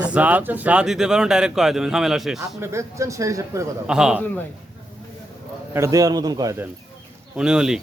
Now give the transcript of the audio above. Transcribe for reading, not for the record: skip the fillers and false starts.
যা যা দিতে পারবেন ডাইরেক্ট কয়ে দেবেন, ঝামেলা শেষ। আপনি বেচছেন সেই হিসেব করে কথা। হ্যাঁ, এটা দেওয়ার মতন কয়ে দেন, উনিও লিখ।